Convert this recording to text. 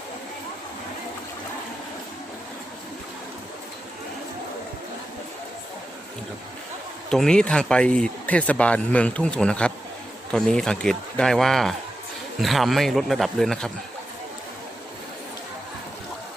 ตรงนี้ทางไปเทศบาลเมืองทุ่งสงนะครับ ตอนนี้สังเกตได้ว่า น้ำไม่ลดระดับเลยนะครับ